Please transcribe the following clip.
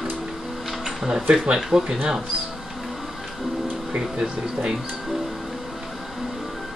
And I fixed my fucking house. Creepers these days.